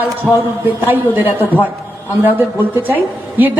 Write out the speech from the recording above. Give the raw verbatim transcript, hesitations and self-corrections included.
ঝড় উঠবে, তাই ওদের এত ভয়। আমরা ওদের বলতে চাই, ये।